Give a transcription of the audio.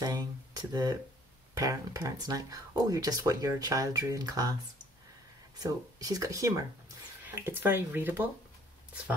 Saying to the parents' night, oh, you're just what your child drew in class. So she's got humour. It's very readable. It's fun.